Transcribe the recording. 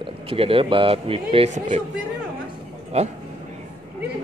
Together, but we pay separate. Huh?